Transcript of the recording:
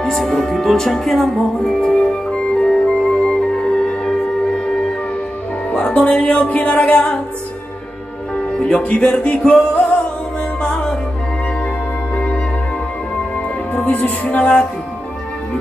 Mi sembro più dolce anche la morte. Guardo negli occhi la ragazza, quegli occhi verdi come il mare. All'improvviso esce una lacrima.